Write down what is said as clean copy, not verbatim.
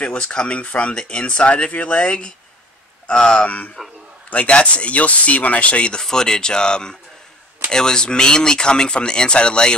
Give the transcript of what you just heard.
It was coming from the inside of your leg. Like that's, you'll see when I show you the footage. It was mainly coming from the inside of the leg.